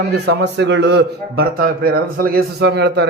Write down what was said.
ನಮಗೆ ಸಮಸ್ಯೆಗಳು ಬರ್ತವೆ ಪ್ರಿಯರೇ. ಅದ್ರ ಸಲ ಯೇಸು ಸ್ವಾಮಿ ಹೇಳ್ತಾರೆ.